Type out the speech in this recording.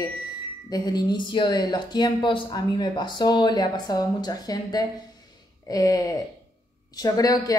Desde el inicio de los tiempos, a mí me pasó, le ha pasado a mucha gente. Yo creo que